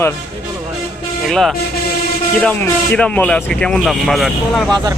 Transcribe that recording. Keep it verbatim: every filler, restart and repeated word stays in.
এগুলা কি দাম, কি দাম বলে আজকে, কেমন দাম বাজার? কলার বাজার।